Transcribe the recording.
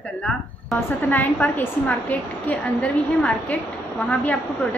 करना। Satyanarayan park AC market के अंदर भी है मार्केट, वहाँ भी आपको प्रोडक्ट।